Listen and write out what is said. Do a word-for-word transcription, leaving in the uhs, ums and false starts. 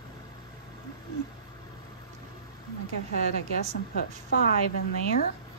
I'm gonna go ahead, I guess, and put five in there.